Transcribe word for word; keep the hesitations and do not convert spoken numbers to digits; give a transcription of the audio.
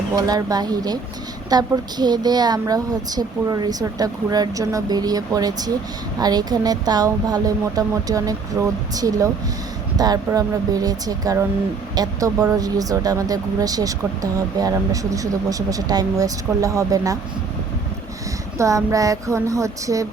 বলার বাহিরে। তারপর খেয়ে দেয়ে আমরা হচ্ছে পুরো রিসোর্টটা ঘোরার জন্য বেরিয়ে পড়েছি। আর এখানে তাও ভালোই মোটামুটি অনেক রোদ ছিল। তারপর আমরা বেরিয়েছি, কারণ এত বড় রিসোর্ট আমাদের ঘুরে শেষ করতে হবে, আর আমরা শুধু শুধু বসে বসে টাইম ওয়েস্ট করলে হবে না। তো আমরা এখন হচ্ছে।